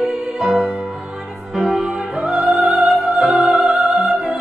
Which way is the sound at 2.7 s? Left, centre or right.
Centre.